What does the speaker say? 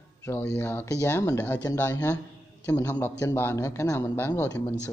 Rồi cái giá mình để ở trên đây ha, chứ mình không đọc trên bài nữa. Cái nào mình bán rồi thì mình sửa.